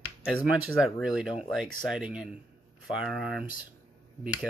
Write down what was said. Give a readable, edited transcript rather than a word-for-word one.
As much as I really don't like sighting in firearms because